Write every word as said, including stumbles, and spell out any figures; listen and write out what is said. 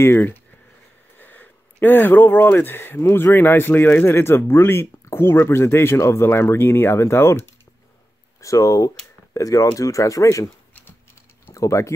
Weird. Yeah, but overall it moves very nicely. Like I said, it's a really cool representation of the Lamborghini Aventador. So let's get on to transformation. Go back here.